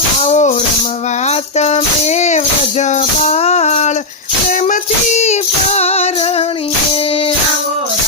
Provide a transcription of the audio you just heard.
આવો રમવા તમે વ્રજ બાળ, પ્રેમથી પારણીએ. આવો.